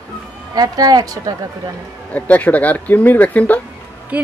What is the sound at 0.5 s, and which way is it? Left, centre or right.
Speech, right.